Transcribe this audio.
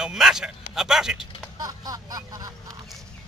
No matter about it.